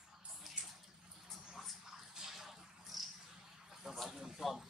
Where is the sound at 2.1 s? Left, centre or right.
Centre.